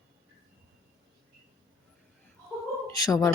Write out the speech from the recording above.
সবার।